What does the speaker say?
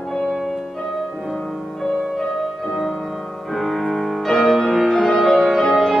(no speech)